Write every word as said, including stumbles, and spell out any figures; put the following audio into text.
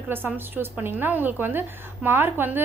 இருக்கிற sums choose பண்ணிங்கன்னா உங்களுக்கு வந்து மார்க் வந்து.